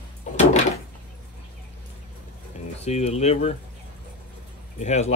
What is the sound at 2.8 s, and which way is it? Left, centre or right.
Speech, left.